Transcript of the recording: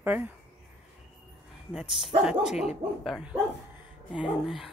That's hot chili pepper. And